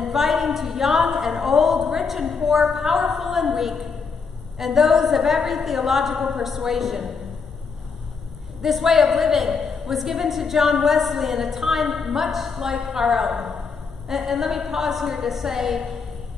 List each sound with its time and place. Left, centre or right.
0.0 s a woman's voice: centre
8.6 s a woman's voice: centre